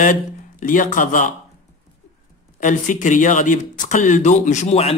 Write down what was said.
اليقظة الفكرية غادي تقلدوا مجموعة.